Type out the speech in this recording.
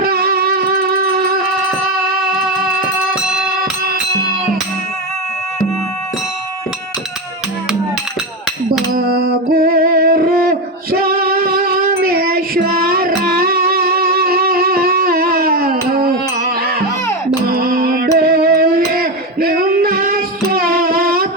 ಬಾಗೂರು ಸೋಮೇಶ್ವರ, ಮಾಡುವೆ ನಿನ್ನ.